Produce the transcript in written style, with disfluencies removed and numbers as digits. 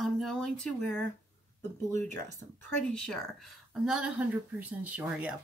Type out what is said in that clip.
I'm going to wear the blue dress, I'm pretty sure. I'm not 100% sure yet,